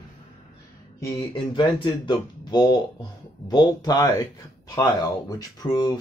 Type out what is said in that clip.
He invented the voltaic pile, which proved